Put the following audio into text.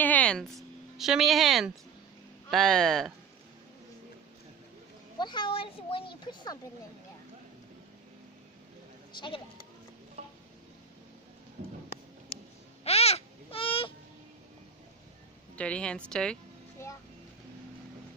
Your hands. Show me your hands. Bah. What happens when you put something in there? Check it out. Ah! Dirty hands too? Yeah.